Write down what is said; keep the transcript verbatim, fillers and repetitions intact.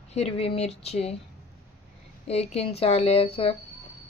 हिरवी मिरची, एक इंच आल्याचं.